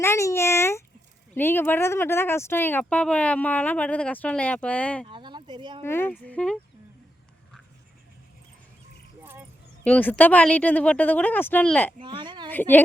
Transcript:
என்ன நீங்கள் படுறது மட்டும் தான் கஷ்டம். எங்கள் அப்பா அம்மாலாம் படுறது கஷ்டம் இல்லையா? அப்போ அதெல்லாம் தெரியாம. இவங்க சித்தப்பா அள்ளிட்டு வந்து போட்டது கூட கஷ்டம் இல்லை. நானே.